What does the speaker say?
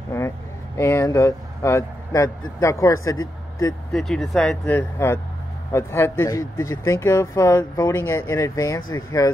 All right. And now, of course, did you decide to? Did you think of voting in advance? Because